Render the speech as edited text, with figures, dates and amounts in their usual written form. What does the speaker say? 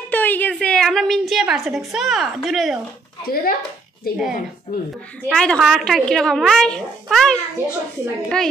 তো হয়ে গেছে, আমরা মিঞ্চিয়ে পারছে, দেখছো? জুড়ে দাও। জুড়ে দাও। আই দেখো আরেকটা কিরকম। I, I, I.